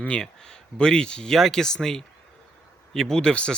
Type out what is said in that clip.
Ні. Беріть якісний, і буде все.